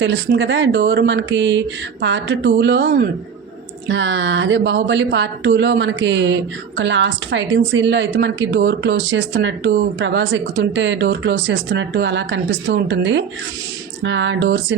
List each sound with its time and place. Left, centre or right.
0.0 s speech: right